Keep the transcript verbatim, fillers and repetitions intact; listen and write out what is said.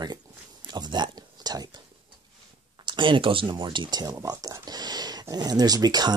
Of that type. And it goes into more detail about that. And there's a recon.